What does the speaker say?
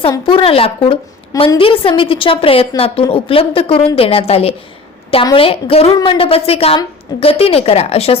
संपूर्ण लाकूड मंदिर समितीच्या प्रयत्नातून उपलब्ध करून देण्यात आले. त्यामुळे गरुड मंडपाचे काम गतीने करा अशा.